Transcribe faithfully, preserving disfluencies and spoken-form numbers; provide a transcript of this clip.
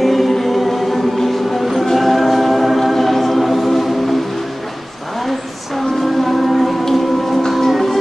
By the side.